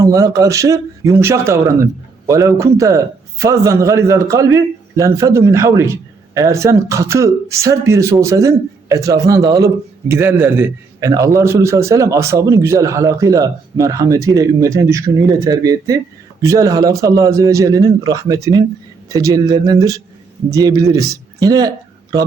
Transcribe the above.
Onlara karşı yumuşak davrandın. وَلَوْ كُنْتَ فَظًّا غَلِظَ الْقَلْبِ لَنْفَدُ مِنْ حَوْلِكَ. Eğer sen katı, sert birisi olsaydın etrafından dağılıp giderlerdi. Yani Allah Resulü sallallahu aleyhi ve sellem ashabını güzel ahlakıyla, merhametiyle, ümmetine düşkünlüğüyle terbiye etti. Güzel ahlak Allah Azze ve Celle'nin rahmetinin tecellilerindendir diyebiliriz. Yine.